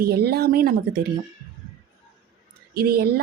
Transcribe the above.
எல்லாமே நமக்கு தெரியும். இது.